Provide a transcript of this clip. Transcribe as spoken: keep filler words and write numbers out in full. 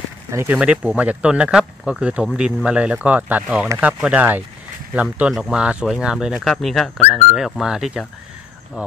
อันนี้คือไม่ได้ปลูกมาจากต้นนะครับ ก็คือถมดินมาเลยแล้วก็ตัดออกนะครับ ก็ได้ ลำต้นออกมาสวยงามเลยนะครับ นี่ครับกำลังเลื้อยออกมาที่จะ ออก